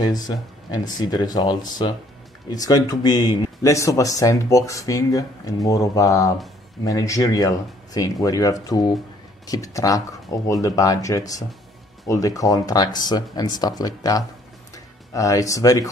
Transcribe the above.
And see the results. It's going to be less of a sandbox thing and more of a managerial thing where you have to keep track of all the budgets, all the contracts and stuff like that. It's very